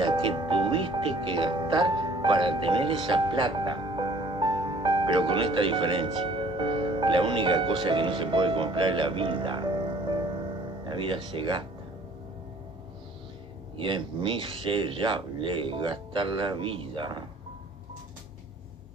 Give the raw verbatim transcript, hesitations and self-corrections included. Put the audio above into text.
Que tuviste que gastar para tener esa plata. Pero con esta diferencia, la única cosa que no se puede comprar es la vida. La vida se gasta. Y es miserable gastar la vida.